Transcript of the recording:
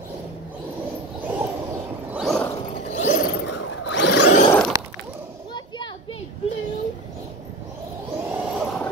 Watch out, Big Blue!